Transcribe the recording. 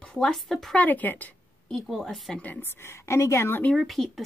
plus the predicate equal a sentence. And again, let me repeat the